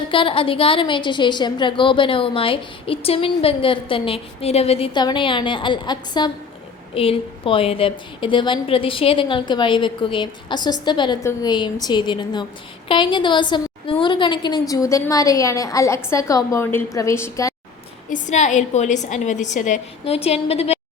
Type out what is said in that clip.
സർക്കാർ അധികാരമേറ്റ ശേഷം പ്രകോപനവുമായി ഇറ്റമർ ബെൻഗ്വിർ തന്നെ നിരവധി തവണയാണ് അൽ അഖ്സയിൽ പോയത്. ഇത് വൻ പ്രതിഷേധങ്ങൾക്ക് വഴിവെക്കുകയും അസ്വസ്ഥത പരത്തുകയും ചെയ്തിരുന്നു. കഴിഞ്ഞ ദിവസം നൂറുകണക്കിന് ജൂതന്മാരെയാണ് അൽ അഖ്സ കോമ്പൗണ്ടിൽ പ്രവേശിക്കാൻ ഇസ്രായേൽ പോലീസ് അനുവദിച്ചത്. 180.